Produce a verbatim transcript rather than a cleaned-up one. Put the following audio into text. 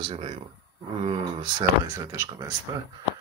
Zauzimaju sela i sretnička mesta.